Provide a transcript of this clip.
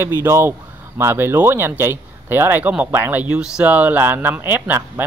Video mà về lúa nha anh chị. Thì ở đây có một bạn là user là 5F nè, bạn.